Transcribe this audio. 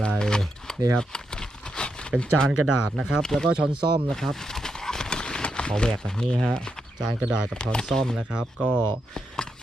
อะไรนี่ครับ เป็นจานกระดาษนะครับ แล้วก็ช้อนส้อมนะครับ ขอแหวกหน่อยนี่ฮะจานกระดาษกับช้อนส้อมนะครับ ก็